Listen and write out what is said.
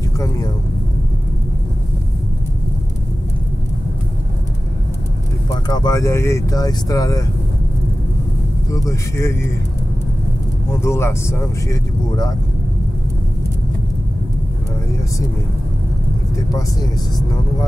De caminhão. E para acabar de ajeitar a estrada toda cheia de ondulação, cheia de buraco. Aí é assim mesmo. Tem que ter paciência, senão não vai.